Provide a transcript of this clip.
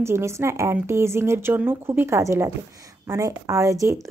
জিনিস না অ্যান্টি এজিংয়ের জন্য খুবই কাজে লাগে। মানে যে।